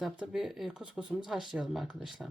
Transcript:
Etapta bir kuskusumuzu haşlayalım arkadaşlar.